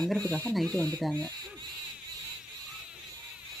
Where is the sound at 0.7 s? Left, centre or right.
Right.